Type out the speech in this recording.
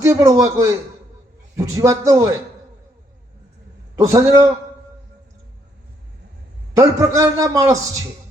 પણ હોય, કોઈ જૂઠી વાત ન હોય. તો સજ્જનો, ત્રણ પ્રકારના માણસ છે.